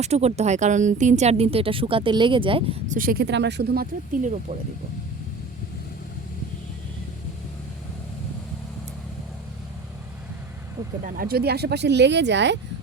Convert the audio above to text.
কষ্ট করতে হয়, কারণ 3-4 দিন তো এটা শুকাতে লেগে যায়। সো সেক্ষেত্রে আমরা শুধুমাত্র তিলের ওপরে দিব। ওকে ডান। আর যদি আশেপাশে লেগে যায়